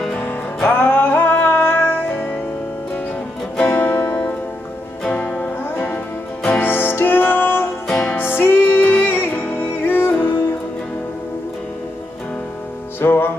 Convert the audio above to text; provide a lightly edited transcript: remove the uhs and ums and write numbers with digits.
Eyes, I still see you. So I'm